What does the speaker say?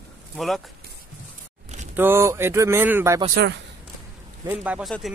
ব'লক। তো এইটোৱে মেইন বাইপাছৰ।